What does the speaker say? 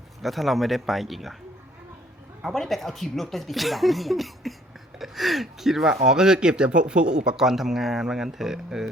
แล้วถ้าเราไม่ได้ไปอีกล่ะ เอาบ่ได้ไปเอาถิ่มโลดแต่สิไปเสียดายนี่ คิดว่าอ๋อก็คือเก็บแต่พวกอุปกรณ์ทำงานว่างั้นเถอะเออ